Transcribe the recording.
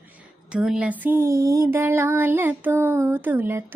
తులసీ దళాలతో.